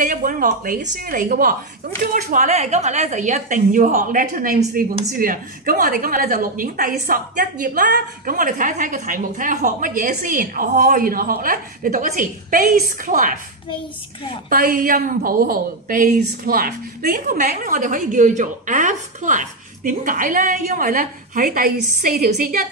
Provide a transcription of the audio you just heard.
一本樂理書嚟嘅喎。咁 George 話咧，今日咧就要一定要學 Letter Names 呢本書啊。咁我哋今日咧就錄影第11頁啦。咁我哋睇一睇個題目，睇下學乜嘢先。哦，原來學咧，你讀一次 bass clef。 Bass clef。低音譜號 bass clef。另一個名咧，我哋可以叫佢做 F clef。點解咧？因為咧喺第四條線一。